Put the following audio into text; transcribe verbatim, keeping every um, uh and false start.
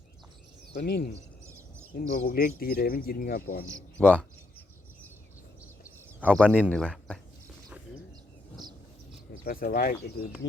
ตัวนิ่นเห็นบ่บกเล็กตีได้มันกินเหงือปลอม บ่ เอาปลานิ่นดีกว่าไป ปลาสวายก็จะมี